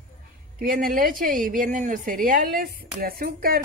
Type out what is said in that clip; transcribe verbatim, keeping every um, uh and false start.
Aquí viene leche y vienen los cereales, el azúcar.